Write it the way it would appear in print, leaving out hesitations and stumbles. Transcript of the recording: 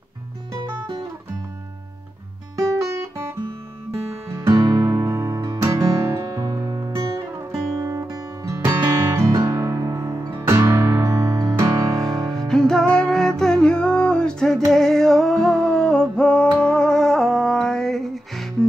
And I read the news today, oh boy.